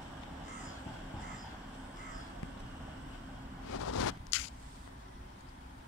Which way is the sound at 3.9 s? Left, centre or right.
Left.